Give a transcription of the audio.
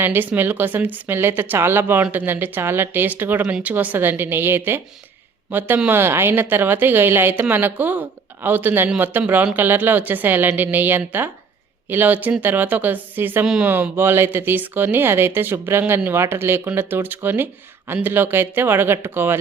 అండి స్మెల్ కోసం. స్మెల్ అయితే చాలా బాగుంటుందండి, చాలా టేస్ట్ కూడా మంచిగా వస్తుందండి నెయ్యి అయితే. మొత్తం అయిన తర్వాత ఇక ఇలా అయితే మనకు అవుతుందండి. మొత్తం బ్రౌన్ కలర్లో వచ్చేసేయాలండి నెయ్యి అంతా. ఇలా వచ్చిన తర్వాత ఒక సీసం బౌల్ అయితే తీసుకొని అదైతే శుభ్రంగా వాటర్ లేకుండా తుడుచుకొని అందులోకి అయితే వడగట్టుకోవాలి.